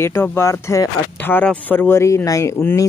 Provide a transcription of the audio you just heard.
Date of birth है 18 फरवरी।